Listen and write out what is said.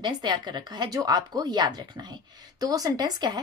तैयार कर रखा है जो आपको याद रखना है। तो वो सेंटेंस क्या है?